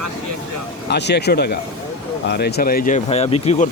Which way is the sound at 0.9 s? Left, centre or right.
Left.